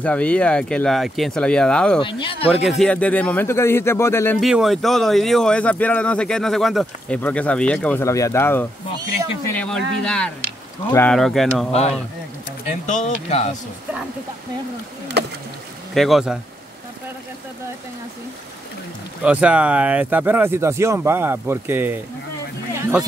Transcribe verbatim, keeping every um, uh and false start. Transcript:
Sabía que la, quién se la había dado. Porque si desde el momento que dijiste vos del en vivo y todo, y dijo esa piedra no sé qué, no sé cuánto, es porque sabía que vos se la habías dado. ¿Vos crees que se le va a olvidar? Claro que no. Vaya. En todo caso. ¿Qué cosa? O sea, está perra la situación, va, porque no.